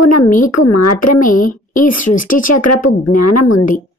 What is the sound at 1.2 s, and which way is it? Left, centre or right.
A woman's voice, left.